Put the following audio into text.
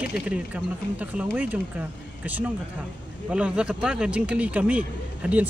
Kit ïa kane ka kam na ka bynta ka lawei jong ka shnong ka thaw. Ba lada kata ka jingkylli ka mih hadien.